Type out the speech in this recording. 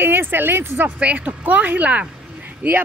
Tem excelentes ofertas, corre lá. E